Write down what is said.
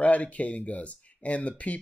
Eradicating us. And the people.